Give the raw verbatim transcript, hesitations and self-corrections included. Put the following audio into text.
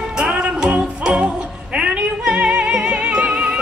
But I'm hopeful anyway.